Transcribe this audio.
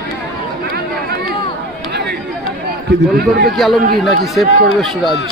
গোল করবে কি আলমগীর নাকি সেভ করবে সুরাজ?